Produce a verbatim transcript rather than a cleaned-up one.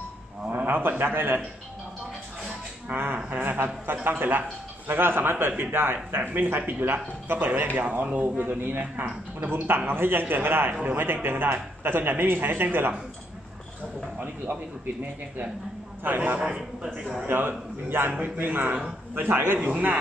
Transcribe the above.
อ๋อ แล้วกด back ได้เลย อ่าแค่นั้นนะครับ ก็ตั้งเสร็จแล้ว แล้วก็สามารถเปิดปิดได้ แต่ไม่มีใครปิดอยู่แล้ว ก็เปิดไว้อย่างเดียว อ๋อ low คือตัวนี้นะ อ่าอุณหภูมิต่ำเราให้แจ้งเตือนก็ได้ หรือไม่แจ้งเตือนก็ได้ แต่ส่วนใหญ่ไม่มีใครให้แจ้งเตือนหรอก อ๋อ นี่คือ off นี่คือปิดไม่ให้แจ้งเตือน ใช่ครับ เดี๋ยววิญญาณวิ่งมาไฟฉายก็อยู่ข้างหน้า